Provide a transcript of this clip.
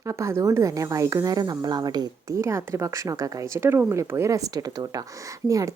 അപ്പോൾ അതുകൊണ്ട് തന്നെ വൈകുന്നേരം നമ്മൾ അവിടെ എത്തി രാത്രി ഭക്ഷണമൊക്കെ കഴിച്ചിട്ട് റൂമിൽ പോയി റെസ്റ്റ് എടുത്തു കേട്ടോ. ഇനി അടുത്ത.